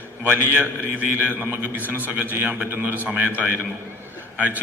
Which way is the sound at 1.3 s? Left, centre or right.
Right.